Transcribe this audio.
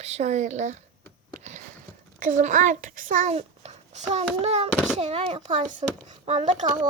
Şöyle. Kızım, artık sen de bir şeyler yaparsın. Ben de kahvaltı.